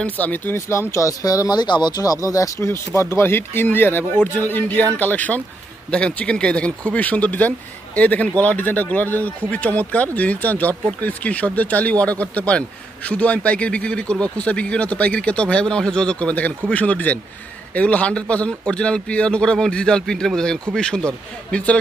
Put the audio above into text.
Friends, আমি তুহিন ইসলাম, choice ফেয়ারের মালিক। আবার আপনাদের exclusive super duper hit Indian এবং original Indian collection. দেখেন চিকেন কারি, দেখেন খুবই সুন্দর ডিজাইন। এই দেখেন গলার ডিজাইনটা, গলার ডিজাইন খুবই চমৎকার। যদি নিতে চান ঝটপট করে স্ক্রিনশট দিয়ে চালিয়ে অর্ডার করতে পারেন। শুধু আমি পাইকারি বিক্রি করবো, খুচরা বিক্রি করি না, তো পাইকারি ক্রেতা ভাই বোন আমার সাথে যোগাযোগ করবেন। দেখেন খুবই সুন্দর ডিজাইন, এগুলো 100% অরিজিনাল পিয়ানো করে এবং ডিজিটাল প্রিন্টের মধ্যে। দেখেন খুবই সুন্দর। নিতে চাইলে।